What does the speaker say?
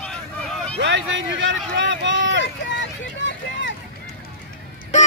Rising, you gotta drop hard.